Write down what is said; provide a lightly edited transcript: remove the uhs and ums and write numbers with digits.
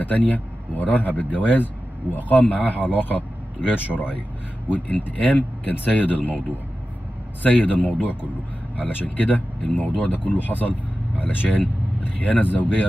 تانية وقررها بالجواز وأقام معاها علاقة غير شرعية، والانتقام كان سيد الموضوع، سيد الموضوع كله. علشان كده الموضوع ده كله حصل علشان الخيانة الزوجية.